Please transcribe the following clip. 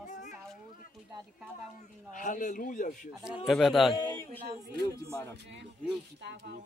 Saúde, cuidar de cada um de nós. Aleluia, Jesus. É verdade. Deus de maravilha, Deus de poder.